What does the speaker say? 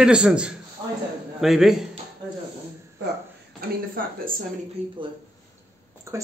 Innocent. I don't know. Maybe. I don't know. But, I mean, the fact that so many people are